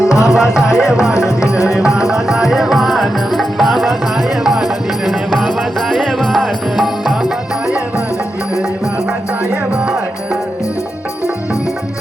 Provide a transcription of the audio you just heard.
बाबासाहेबान दिलं रे बाबासाहेबान, बाबासाहेबान दिलं रे बाबासाहेबान, बाबासाहेबान दिलं रे बाबासाहेबान.